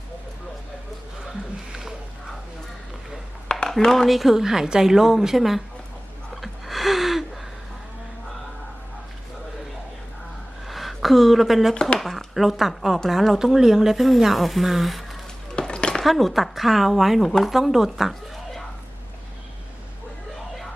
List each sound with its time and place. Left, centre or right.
3.5 s speech: centre
6.3 s gasp: centre
10.7 s a sound: centre
11.7 s speech: centre
11.9 s speech: centre
15.5 s a sound: centre
16.0 s speech: centre